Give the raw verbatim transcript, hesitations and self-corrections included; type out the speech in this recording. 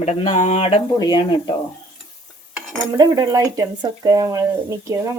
നമ്മുടെ നാടൻ പുളിയാണ് കേട്ടോ. നമ്മുടെ ഇവിടെയുള്ള ഐറ്റംസ് ഒക്കെ നമ്മൾ മിക്കതും.